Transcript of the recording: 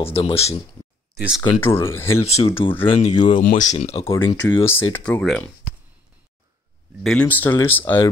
Of the machine. This controller helps you to run your machine according to your set program. Delim Starlet's IR